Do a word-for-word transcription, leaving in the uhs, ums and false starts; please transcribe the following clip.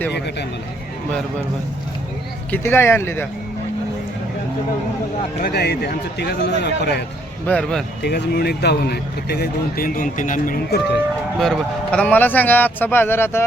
एका टायमाला. बर बर बर किती गाय आणली त्या? अकरा काय येते, आमचं तिघा जणांचा व्यापार आहे. बर बर तिघाच मिळून एक दावण आहे, प्रत्येकाचे दोन तीन दोन तीन आम्ही मिळून करतोय. बर बर आता मला सांगा, आजचा बाजार आता.